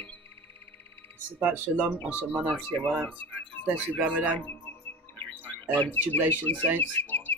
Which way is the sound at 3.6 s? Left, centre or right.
Right.